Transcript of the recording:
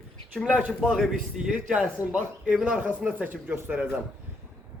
Kimlər ki bağ evi istəyir, gəlsin bax, evin arxasında çəkib göstərəcəm.